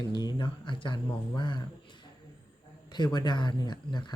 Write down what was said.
อย่างนี้เนาะอาจารย์มองว่า เทวดาเนี่ยนะคะ